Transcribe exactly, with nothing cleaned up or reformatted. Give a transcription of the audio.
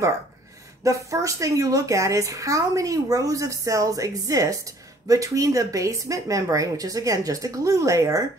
The first thing you look at is how many rows of cells exist between the basement membrane, which is again just a glue layer,